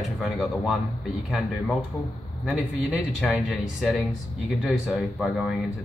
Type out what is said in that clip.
We've only got the one, but you can do multiple. And then if you need to change any settings, you can do so by going into